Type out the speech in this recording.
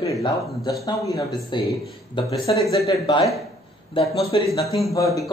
Now, just now we have to say the pressure exerted by the atmosphere is nothing but